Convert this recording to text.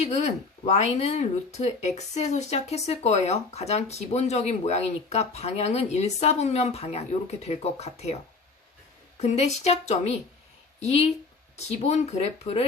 식은 y는 루트 x에서 시작했을 거예요. 가장 기본적인 모양이니까 방향은 1사분면 방향 이렇게 될 것 같아요. 근데 시작점이 이 기본 그래프를